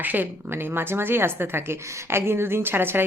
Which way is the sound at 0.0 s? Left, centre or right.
Right.